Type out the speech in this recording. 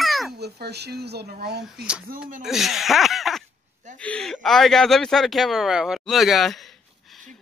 With her shoes on the wrong feet. Zoom in on that. All right, guys, let me turn the camera around. Look, guys.